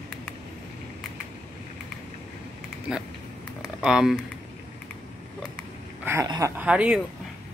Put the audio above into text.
How do you...